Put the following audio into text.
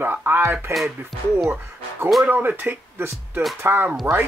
An iPad before, go ahead on and take the time right.